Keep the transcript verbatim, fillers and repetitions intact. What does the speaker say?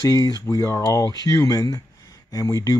We are all human, and we do.